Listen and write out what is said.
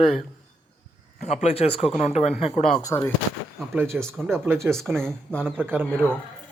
Apply చేసుకోకుండా ఉంటే వెంటనే కూడా ఒకసారి అప్లై చేసుకోండి. అప్లై చేసుకుని దాని ప్రకారం మీరు.